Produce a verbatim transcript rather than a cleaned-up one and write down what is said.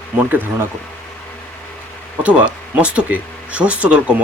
মনকে ধারণা করো, অথবা মস্তকে সহস্রদল কমল।